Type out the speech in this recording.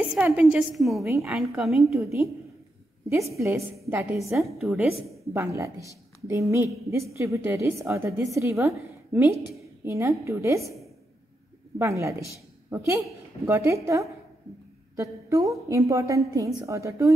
This have been just moving and coming to this place, that is the today's Bangladesh. They meet, these tributaries or this river meet in a today's Bangladesh. Okay, got it? The two important things or the two